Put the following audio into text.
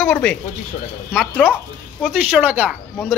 পড়বে 2500 টাকা। মাত্র 2500 টাকা। বন্ধুরা।